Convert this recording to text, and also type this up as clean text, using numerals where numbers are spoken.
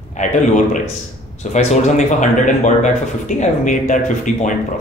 at a lower price. So if I sold something for 100 and bought it back for 50, I've made that 50 point profit.